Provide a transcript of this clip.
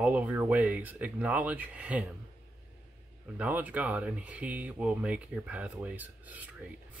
All of your ways, acknowledge him. Acknowledge God, and he will make your pathways straight.